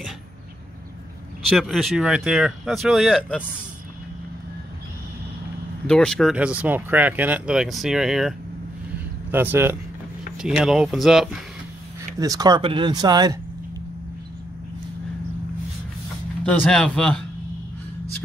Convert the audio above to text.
Chip issue right there. That's really it. That's door skirt has a small crack in it that I can see right here. That's it. T-handle opens up. It is carpeted inside. It does have